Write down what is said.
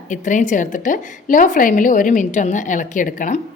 ഇത്രയും ചേർത്തിട്ട് ലോ ഫ്ലെയിമിൽ 1 മിനിറ്റ് ഒന്ന് ഇളക്കിയെടുക്കണം.